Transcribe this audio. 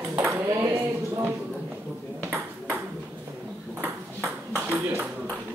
Е, добро.